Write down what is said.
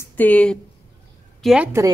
Ste pietre.